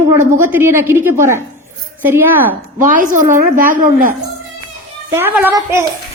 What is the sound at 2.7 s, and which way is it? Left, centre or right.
A woman's voice, right.